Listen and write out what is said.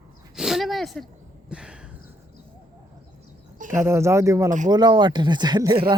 कोण्या बाया सर? आता जाऊ दे, मला बोलावं वाटणं चालले.